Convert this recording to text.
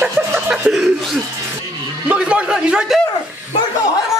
Look, it's Marshmallow. He's right there. Marshmallow, hi,